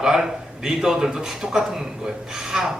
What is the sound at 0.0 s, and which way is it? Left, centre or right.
A man's voice, centre.